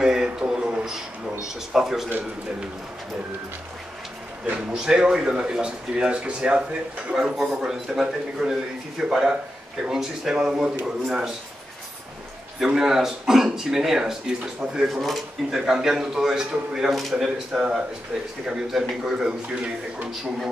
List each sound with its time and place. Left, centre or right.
0.0 s a sound: centre
1.4 s speech: centre
4.7 s speech: centre
12.5 s speech: centre